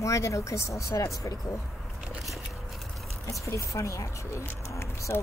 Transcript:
More than Oakcrystal, so that's pretty cool. That's pretty funny, actually. So